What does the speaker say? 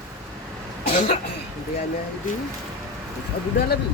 Biya na ibi. Abu da labi.